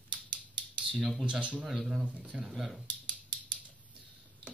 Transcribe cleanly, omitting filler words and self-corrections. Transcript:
Si no pulsas uno, el otro no funciona, claro.